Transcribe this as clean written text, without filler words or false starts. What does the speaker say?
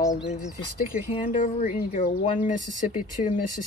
If you stick your hand over it and you go 1 Mississippi, 2 Mississippi.